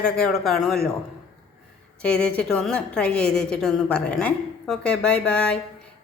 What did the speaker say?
ഒക്കെ അവിടെ കാണുമല്ലോ. ചെയ്ത് വെച്ചിട്ടൊന്ന് ട്രൈ ചെയ്ത് വെച്ചിട്ടൊന്ന് പറയണേ. Okay, bye bye.